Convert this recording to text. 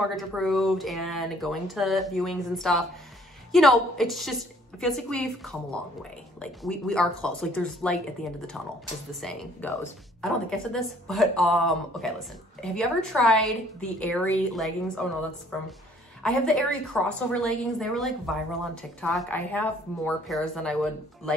Mortgage approved and going to viewings and stuff. You know, it's just, it feels like we've come a long way. Like we are close. Like there's light at the end of the tunnel, as the saying goes. I don't think I said this, but okay, listen. Have you ever tried the Aerie leggings? Oh no, that's from, I have the Aerie crossover leggings. They were like viral on TikTok. I have more pairs than I would like.